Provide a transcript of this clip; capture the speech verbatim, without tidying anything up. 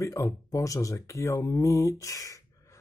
El poses aquí al mig.